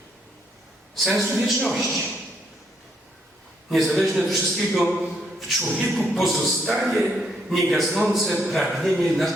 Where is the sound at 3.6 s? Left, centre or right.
Centre.